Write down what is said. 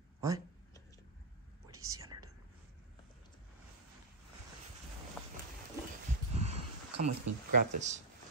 What? What do you see under the... Come with me. Grab this.